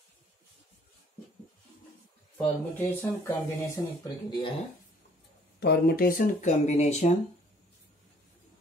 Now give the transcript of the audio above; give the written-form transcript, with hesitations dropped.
Permutation combination एक प्रक्रिया है। Permutation combination.